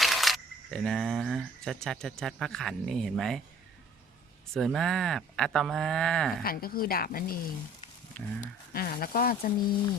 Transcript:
เดี๋ยวนะ ชัดๆชัดๆพระขันนี่เห็นไหม สวยมากอ่ะต่อมา ขันก็คือดาบนั่นเอง อ่า แล้วก็จะมี